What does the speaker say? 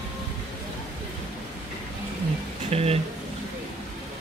Okay.